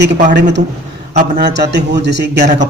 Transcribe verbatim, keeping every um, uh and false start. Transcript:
के पहाड़े में तुम आप बनाना चाहते हो जैसे ग्यारह का।